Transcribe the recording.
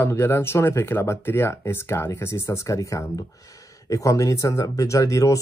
Di arancione perché la batteria è scarica, si sta scaricando, e quando inizia a lampeggiare di rosso.